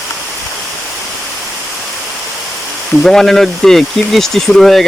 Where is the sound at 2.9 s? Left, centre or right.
Centre.